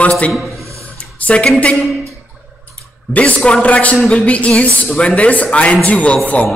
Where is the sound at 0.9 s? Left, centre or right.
Left.